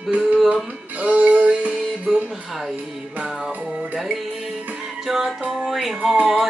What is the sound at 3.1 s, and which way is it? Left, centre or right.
Music, centre.